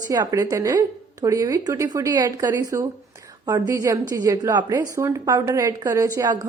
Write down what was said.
પછી આપણે તેને થોડી એવી તૂટી ફૂટી એડ કરીશું. અડધી ચમચી જેટલો આપણે સૂંઠ પાવડર એડ કર્યો છે. આ.